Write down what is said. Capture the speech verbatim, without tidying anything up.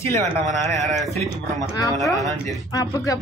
மிக்சியில வேண்டாமா, நானே அரை சிலிப்பு போடுறேம்மா. ஆனாலும் சரி. அப்போ.